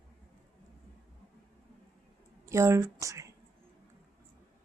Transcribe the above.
열둘.